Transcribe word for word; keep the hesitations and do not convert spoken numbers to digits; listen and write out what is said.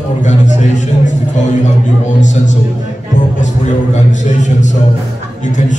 Organizations, because you have your own sense of purpose for your organization, so you can.